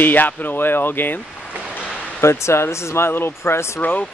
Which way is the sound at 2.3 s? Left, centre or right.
Left.